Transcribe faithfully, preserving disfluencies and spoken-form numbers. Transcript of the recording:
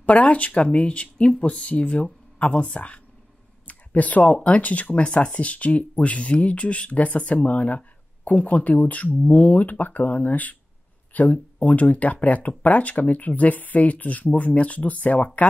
Praticamente impossível avançar. Pessoal, antes de começar a assistir os vídeos dessa semana com conteúdos muito bacanas, que eu, onde eu interpreto praticamente os efeitos, os movimentos do céu a cada